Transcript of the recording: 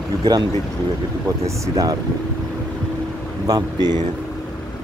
Più grande gioia che tu potessi darmi. Va bene.